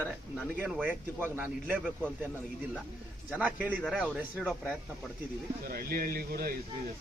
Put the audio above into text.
ನನಗೇನು ವೈಯಕ್ತಿಕವಾಗಿ ನಾನು ಇಡಲೇಬೇಕು ಅಂತ ಏನು ನನಗಿದಿಲ್ಲ. ಜನ ಕೇಳಿದ್ದಾರೆ, ಅವ್ರ ಹೆಸರಿಡೋ ಪ್ರಯತ್ನ ಪಡ್ತಿದ್ದೀವಿ. ಸರ್, ಹಳ್ಳಿ ಹಳ್ಳಿ ಕೂಡ ಹೆಸರಿದೆ.